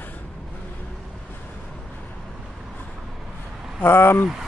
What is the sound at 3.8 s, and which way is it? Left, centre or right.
Speech, left.